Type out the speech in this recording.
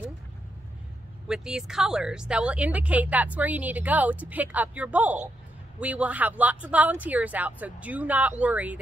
With these colors that will indicate that's where you need to go to pick up your bowl. We will have lots of volunteers out, so do not worry.